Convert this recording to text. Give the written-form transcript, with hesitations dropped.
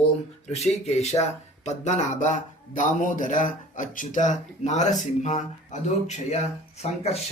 Hrishikesha Padmanabha Damodara Achyuta Narasimha Adhokshaja Sankarsha.